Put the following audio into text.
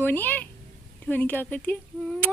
धोनी है, धोनी क्या करती है?